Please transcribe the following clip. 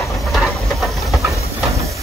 (no speech)